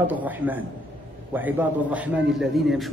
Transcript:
الرحمن، وعباد الرحمن الذين يمشون.